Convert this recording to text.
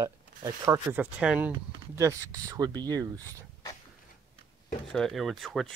A cartridge of 10 discs would be used. So it would switch.